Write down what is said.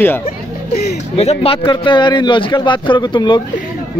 गजब बात करते हो यार, लॉजिकल बात करोगे तुम लोग।